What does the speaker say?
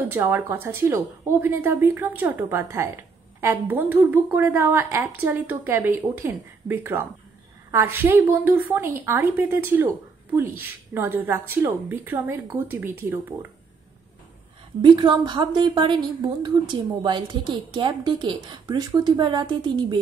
যাওয়ার কথা ছিল অভিনেতা বিক্রম চট্টোপাধ্যায়ের। এক বন্ধুর বুক করে দেওয়া অ্যাপ চালিত ক্যাবেই ওঠেন বিক্রম। আর সেই বন্ধুর ফোনেই আড়ি পেতেছিল পুলিশ, নজর রাখছিল বিক্রমের গতিবিধির ওপর। বিক্রম ভাবতেই পারেনি বন্ধুর যে মোবাইল থেকে ক্যাব ডেকে বৃহস্পতিবার রাতে তিনি।